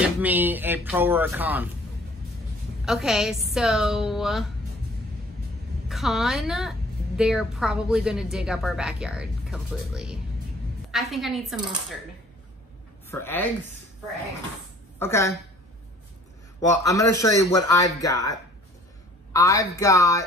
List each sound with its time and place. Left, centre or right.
0.0 s a woman's voice: centre
2.8 s a woman's voice: centre
5.9 s a woman's voice: centre
13.1 s speech: centre
15.0 s speech: centre
16.6 s speech: centre